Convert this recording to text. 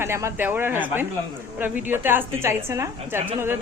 মানে আমার দেওর আর হাজবেন্ড, ওরা ভিডিওতে আসতে চাইছে না, যার জন্য ওদের।